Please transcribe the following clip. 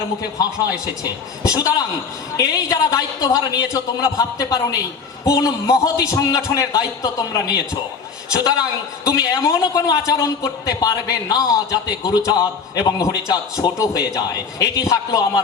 মুখে ভাষা এসেছে। সুতরাং এই যারা দায়িত্বভার নিয়েছো, তোমরা ভাবতে পারোনি কোন মহতি সংগঠনের দায়িত্ব তোমরা নিয়েছো। সুতরাং তুমি এমন কোনো আচরণ করতে পারবে না যাতে গুরুচাঁদ এবং হরিচাঁদ ছোট হয়ে যায়। এটি থাকলো আমার।